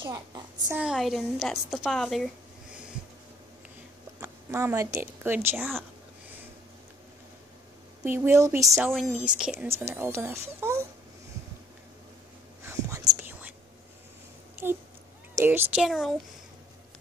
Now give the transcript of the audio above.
Cat outside, and that's the father. But Mama did a good job. We will be selling these kittens when they're old enough. Oh, one's mewing. Hey, there's General.